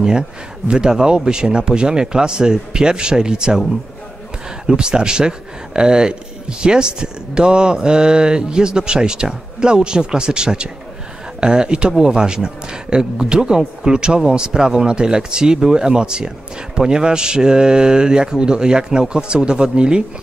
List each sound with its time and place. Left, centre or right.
0.7 s speech: centre
4.6 s speech: right